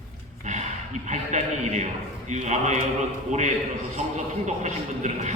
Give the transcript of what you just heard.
이 발단이 이래요. 아마 여러분 올해 들어서 성서 통독하신 분들은.